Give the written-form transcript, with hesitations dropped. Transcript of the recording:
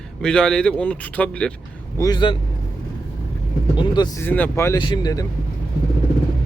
Müdahale edip onu tutabilir. Bu yüzden bunu da sizinle paylaşayım dedim.